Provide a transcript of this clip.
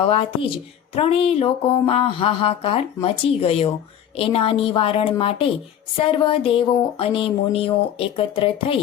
થવાથી જ ત્રણેય લોકોમાં હાહાકાર મચી ગયો. એના નિવારણ માટે સર્વ દેવો અને મુનિઓ એકત્ર થઈ.